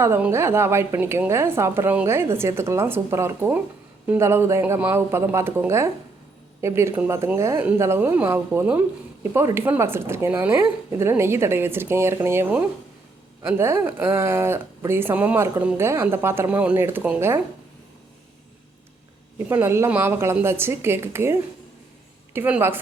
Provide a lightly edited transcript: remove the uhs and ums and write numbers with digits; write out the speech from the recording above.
சாப்பிடாதவங்க அதை அவாய்ட் பண்ணிக்கோங்க. சாப்பிட்றவங்க இதை சேர்த்துக்கலாம், சூப்பராக இருக்கும். இந்த அளவு தான் எங்கள் மாவு பதம் பார்த்துக்கோங்க, எப்படி இருக்குன்னு பார்த்துக்கோங்க. இந்த அளவு மாவு போதும். இப்போ ஒரு டிஃபன் பாக்ஸ் எடுத்திருக்கேன் நான். இதில் நெய் தடவி வச்சுருக்கேன் ஏற்கனவேவும். அந்த இப்படி சமமாக இருக்கணுங்க. அந்த பாத்திரமாக ஒன்று எடுத்துக்கோங்க. இப்போ நல்லா மாவை கலந்தாச்சு கேக்குக்கு. Tiffin box.